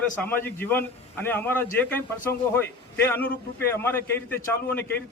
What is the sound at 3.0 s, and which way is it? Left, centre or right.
A man's voice, centre.